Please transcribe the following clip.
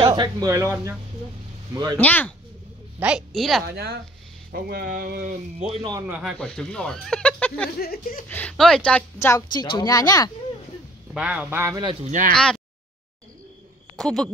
Sách 10 lon nhá. 10 nha. Đấy, ý là nhá. Không, mỗi non là hai quả trứng rồi. Rồi, chào chị chủ nhà nhá. Ba mới là chủ nhà. À, khu vực.